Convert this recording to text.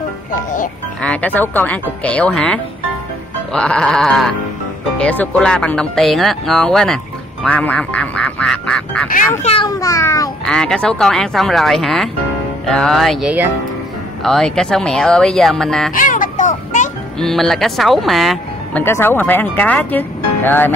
À, cá sấu con ăn cục kẹo hả? Wow, cục kẹo sô cô la bằng đồng tiền đó, ngon quá nè. Ăn xong rồi. À, cá sấu con ăn xong rồi hả? Rồi vậy á. Ôi, cá sấu mẹ ơi, bây giờ mình ăn bạch tuộc đi. Ừ, mình là cá sấu mà. Mình cá sấu mà phải ăn cá chứ. Rồi.